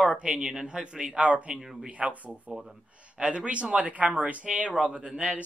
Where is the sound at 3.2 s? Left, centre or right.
Right.